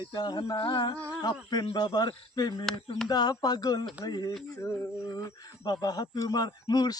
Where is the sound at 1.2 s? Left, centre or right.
Left.